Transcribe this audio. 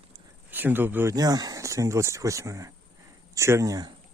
Всім доброго дня, сьогодні 28 червня.